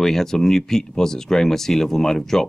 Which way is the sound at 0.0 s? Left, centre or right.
Centre.